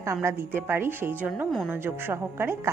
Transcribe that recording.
আমরা দিতে পারি, সেই জন্য মনোযোগ সহকারে।